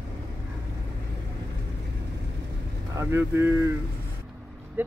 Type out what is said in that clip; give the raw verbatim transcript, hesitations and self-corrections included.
Ah, meu Deus.